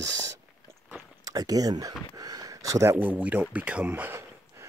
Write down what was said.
Again, so that way we don't become